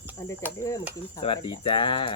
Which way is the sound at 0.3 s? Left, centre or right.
Centre.